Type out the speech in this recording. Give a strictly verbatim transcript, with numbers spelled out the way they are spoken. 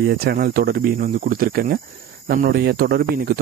Channel தொடர்பு எண் வந்து கொடுத்துருக்கேங்க. நம்மளுடைய தொடர்பு எண்ணுக்கு.